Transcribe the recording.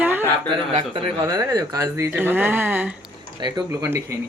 ডাক্তারের কথা দেখেছো, কাজ দিয়েছে কত। হ্যাঁ। তাই একটু গ্লুকন-ডি খেয়ে নি।